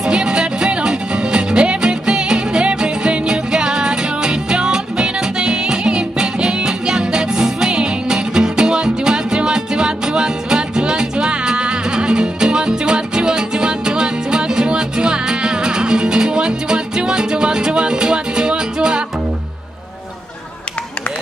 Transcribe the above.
Give that rhythm everything, everything you got. No, it don't mean a thing if it ain't got that swing. Do what, do what, do what, do what, do what, do what, do what, do what. Do what, do what, do what, do what, do what, do what, do what, do what. Do what, do what, do what, do what, do what, do what, do what, do what.